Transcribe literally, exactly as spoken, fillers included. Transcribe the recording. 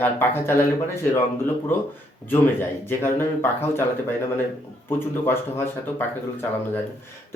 আর পাখা চালালে পরে সেই রঙগুলো পুরো জমে যায়, যে কারণে আমি পাখাও চালাতে পারি না, মানে প্রচণ্ড কষ্ট হওয়ার সাথেও পাখাগুলো চালানো যায় না। তো।